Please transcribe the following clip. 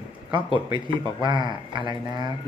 ก็กดไปที่บอกว่าอะไรนะ